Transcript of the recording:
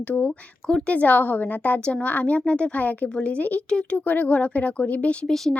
কিন্তু ঘুরতে যাওয়া হবে না। তার জন্য আমি আপনাদের ভাইয়াকে বলি যে একটু একটু করে ঘোরাফেরা করি, বেশি বেশি না।